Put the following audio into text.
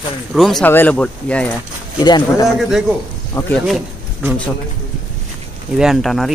Rooms available. Yeah, ఇదే అనుకుంటా. Okay, rooms okay ఇవే అంటున్నారు.